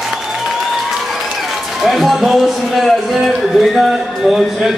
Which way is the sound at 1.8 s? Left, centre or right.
Centre.